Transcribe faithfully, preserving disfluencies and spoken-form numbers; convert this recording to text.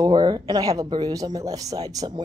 And I have a bruise on my left side somewhere.